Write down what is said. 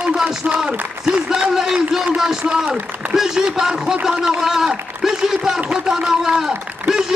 Yoldaşlar, sizlerleyiz yoldaşlar. Bijî berxwedana we, bijî berxwedana we, bijî.